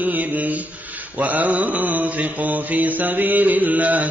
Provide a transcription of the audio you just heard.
وأنفقوا في سبيل الله.